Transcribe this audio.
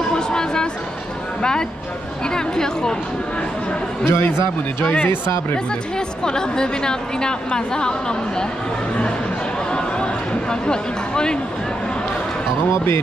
خوشمزه است. بعد اینم که خب جایزه بونه، جایزه صبر بونه. بذار تست کنم ببینم اینم مزه همونا مونده. این خیلی آقا ما.